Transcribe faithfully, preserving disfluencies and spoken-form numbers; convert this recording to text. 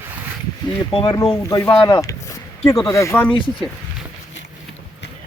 І повернув до Івана. Скільки то десь два місяці?